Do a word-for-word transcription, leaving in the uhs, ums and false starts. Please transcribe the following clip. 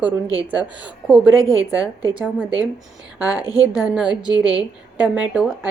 करून घ्यायचं, खोबरं घ्यायचं, त्याच्यामध्ये हे धनं, जिरे, टमॅटो.